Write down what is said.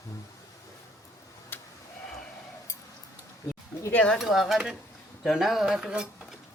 이래가지고 와가지고 전화가 가지고.